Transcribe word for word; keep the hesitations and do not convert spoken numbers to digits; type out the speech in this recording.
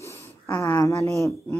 মানে।